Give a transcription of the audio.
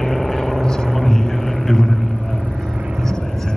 Evolution hier über den Display.